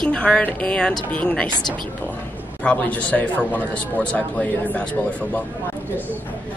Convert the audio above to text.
Working hard and being nice to people. Probably just say for one of the sports I play, either basketball or football.